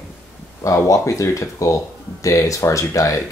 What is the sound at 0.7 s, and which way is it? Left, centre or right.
Speech, left.